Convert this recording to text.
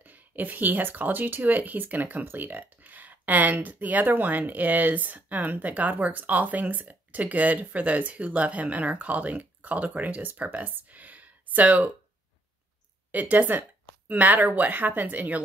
If he has called you to it, he's going to complete it. And the other one is that God works all things to good for those who love him and are called according to his purpose. So it doesn't matter what happens in your